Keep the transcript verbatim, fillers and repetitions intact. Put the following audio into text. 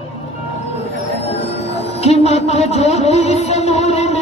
कि माथे ज्योति से नूर।